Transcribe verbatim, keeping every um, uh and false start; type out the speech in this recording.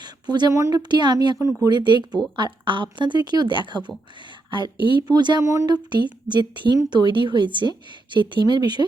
পূজা মণ্ডপটি আমি এখন ঘুরে দেখব আর আপনাদেরকেও দেখাবো। আর এই পূজা মণ্ডপটি যে থিম তৈরি হয়েছে সেই থিমের বিষয়ে।